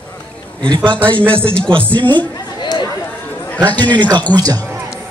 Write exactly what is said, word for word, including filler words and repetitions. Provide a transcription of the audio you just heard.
Nilipata hii message kwa simu, lakini nikakuja.